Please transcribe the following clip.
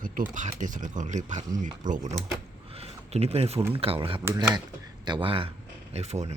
ตัวพัดเนี่ยสมัยก่อนเรียกพัดไม่มี Pro เนาะ ตัวนี้เป็น iPhone รุ่นเก่าแล้วครับ รุ่นแรก แต่ว่า iPhone